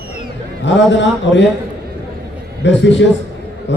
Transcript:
ಆರಾಧನಾ ಅವರಿಗೆ best wishes.